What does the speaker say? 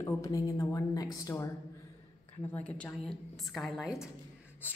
Opening in the one next door, kind of like a giant skylight.